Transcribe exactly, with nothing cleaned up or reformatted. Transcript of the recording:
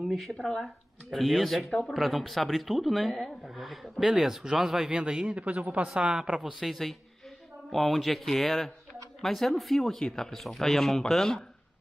Mexer pra lá. Pra ver onde é que tá o problema. Pra não precisar abrir tudo, né? É, pra ver onde é que tá o problema. Beleza, o Jonas vai vendo aí, depois eu vou passar pra vocês aí onde é que era. Mas é no fio aqui, tá, pessoal? Aí a montana.